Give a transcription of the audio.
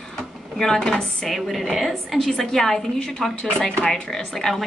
You're not gonna say what it is? And she's like, yeah, I think you should talk to a psychiatrist. Like, I don't think